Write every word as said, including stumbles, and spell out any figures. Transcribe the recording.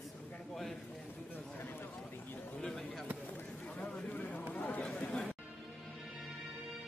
We're gonna go ahead and do the.